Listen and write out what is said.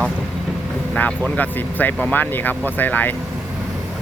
หน้าฝนก็สิใส่ประมาณนี้ครับบ่ใส่หลาย